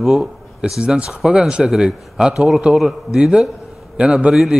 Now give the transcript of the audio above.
Bu esingizdan chiqib qolgan ishlar kerak. Ha, to'g'ri, to'g'ri deydi. Yana bir yil.